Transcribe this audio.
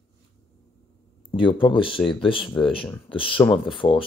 You'll probably see this version, the sum of the four